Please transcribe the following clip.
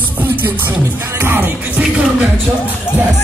Speaking to me. Got him. Bigger matchup. Yes.